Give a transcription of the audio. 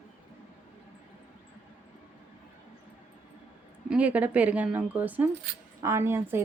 ఇంక ఇక్కడ పెరుగన్నం కోసం ఆనియన్స్.